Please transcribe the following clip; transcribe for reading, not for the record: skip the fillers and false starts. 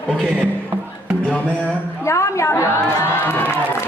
โอเค ยอมไหมฮะ ยอมยอมยอม